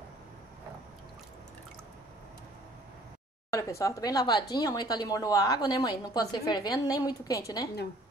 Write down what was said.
Olha, pessoal, tá bem lavadinha, a mãe tá ali mornou a água, né, mãe? Não pode ser fervendo, nem muito quente, né? Não.